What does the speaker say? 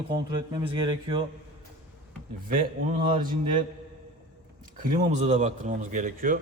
Kontrol etmemiz gerekiyor. Ve onun haricinde klimamıza da baktırmamız gerekiyor.